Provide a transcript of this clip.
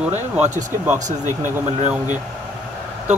हो रहे हैं, वॉचेस के बॉक्सेस देखने को मिल रहे होंगे। तो।